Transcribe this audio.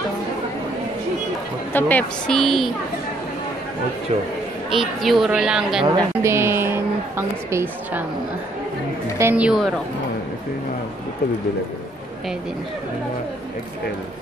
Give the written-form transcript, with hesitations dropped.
Ito Pepsi. 8. €8 lang. Ganda. And then, pang Space Jam. €10. Ito yung mga, ito bibili ko. Pwede na. Yung mga XL.